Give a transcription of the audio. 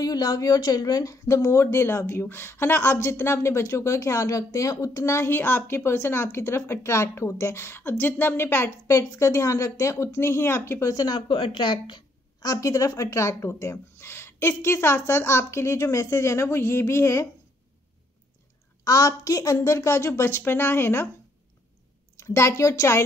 You love your children, the more they love you, है ना। आप जितना अपने बच्चों का ख्याल रखते हैं उतना ही आपके पर्सन आपकी तरफ अट्रैक्ट होते हैं। अब जितना अपने पेट्स का ध्यान रखते हैं उतने ही आपके पर्सन आपको आपकी तरफ अट्रैक्ट होते हैं। इसके साथ साथ आपके लिए जो मैसेज है ना वो ये भी है, आपके अंदर का जो बचपना है ना, that your child.